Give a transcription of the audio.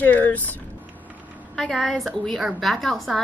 Cheers. Hi guys, we are back outside.